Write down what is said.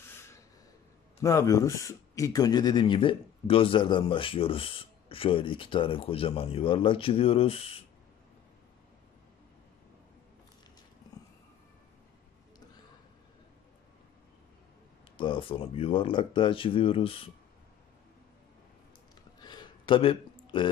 Ne yapıyoruz? İlk önce dediğim gibi gözlerden başlıyoruz. Şöyle iki tane kocaman yuvarlak çiziyoruz. Daha sonra bir yuvarlak daha çiziyoruz. Tabii.